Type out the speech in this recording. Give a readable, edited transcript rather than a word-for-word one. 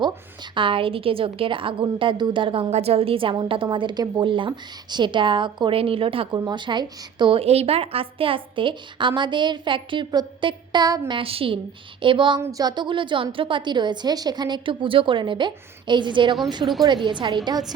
আর এদিকে যজ্ঞের আগুনটা দুধ আর গঙ্গা জল দিয়ে যেমনটা তোমাদেরকে বললাম সেটা করে নিল ঠাকুরমশাই। তো এইবার আস্তে আস্তে আমাদের ফ্যাক্টরির প্রত্যেকটা মেশিন এবং যতগুলো যন্ত্রপাতি রয়েছে সেখানে একটু পুজো করে নেবে। এই যে যেরকম শুরু করে দিয়েছে। আর এটা হচ্ছে।